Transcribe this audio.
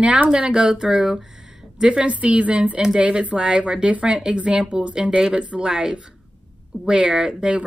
Now I'm going to go through different seasons in David's life or different examples in David's life where they